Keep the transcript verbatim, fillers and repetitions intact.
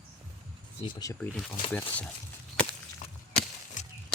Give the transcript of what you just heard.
Hindi pa siya pwedeng pangpersa.